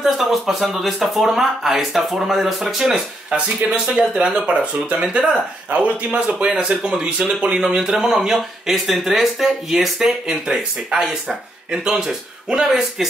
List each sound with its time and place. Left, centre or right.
0.0 s speech: centre
3.3 s speech: right; by 8.4 s centre
8.4 s speech: centre